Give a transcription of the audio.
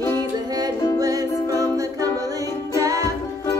He's a heading west from the Cumberland Gap.